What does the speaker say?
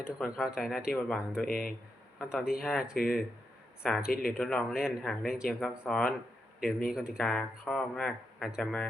ทุกคนเข้าใจหน้าที่บทบาทของตัวเอง ขั้นตอนที่ 5 คือ สาธิตหรือทดลองเล่น หากเล่นเกมซับซ้อน หรือมีกติกาข้อมากอาจจะมา